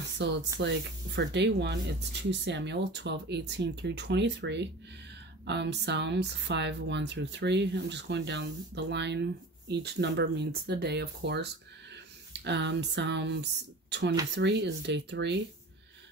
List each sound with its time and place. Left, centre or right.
0.2 s speech: right